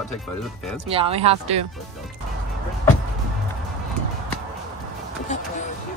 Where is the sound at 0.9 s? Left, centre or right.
Centre.